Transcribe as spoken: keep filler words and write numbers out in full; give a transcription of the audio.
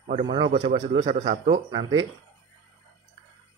Mode manual gue coba dulu satu-satu nanti.